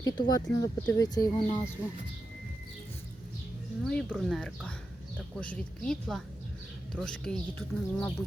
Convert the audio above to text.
Квітувати, треба подивитися його назву. Ну і брунерка також відквітла. Трошки її тут, мабуть,